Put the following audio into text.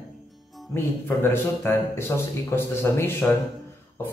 Made from the resultant is also equals to the summation of